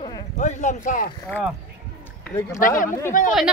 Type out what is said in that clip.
Oi, lamsa.